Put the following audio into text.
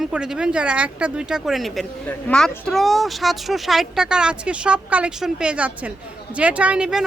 করে দিবেন যারা একটা দুইটা করে নেবেন। মাত্র 760 টাকার আজকে সব কালেকশন পেয়ে যাচ্ছেন, যেটাই নেবেন।